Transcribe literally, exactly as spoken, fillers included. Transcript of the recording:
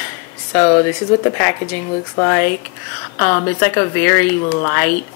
So this is what the packaging looks like. Um, it's like a very light